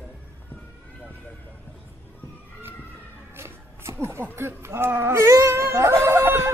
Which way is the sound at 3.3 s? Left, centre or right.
Right.